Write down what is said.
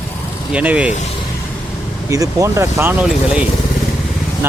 எனவே இது போன்ற காணொளிகளை.